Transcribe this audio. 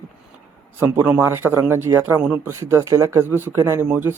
संपूर्ण महाराष्ट्रात रंगांची यात्रा म्हणून प्रसिद्ध असलेल्या कसबे सुकेणे आणि मौजे.